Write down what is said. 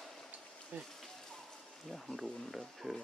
យ៉ារួនដើមឈើ។